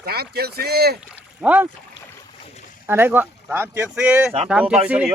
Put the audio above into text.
374 ฮะ อันไหนก็ 374 สามตัว 374